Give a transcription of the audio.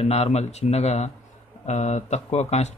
Normal చిన్నగా తక్కువ cost.